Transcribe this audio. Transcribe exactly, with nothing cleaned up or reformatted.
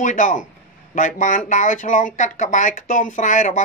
មួយដង ដោយបានដើរឆ្លងកាត់ក្បែរខ្ទមស្រែរបស់។